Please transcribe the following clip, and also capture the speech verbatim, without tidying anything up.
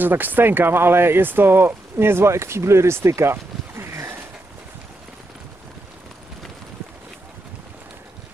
Że tak stękam, ale jest to niezła ekwilibrystyka.